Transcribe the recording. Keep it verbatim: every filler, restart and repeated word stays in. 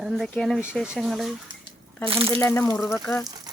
എന്തൊക്കെയാണ് വിശേഷങ്ങൾ? അൽഹംദുലില്ലാ, എന്റെ മുറിവൊക്കെ.